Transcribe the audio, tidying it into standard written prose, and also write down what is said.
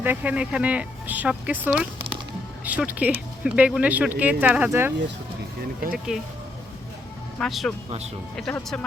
দেখেন এখানে সব কিছুর শুটকি, বেগুনের শুটকি 4000। এটা কি মাশরুম? মাশরুম। এটা হচ্ছে।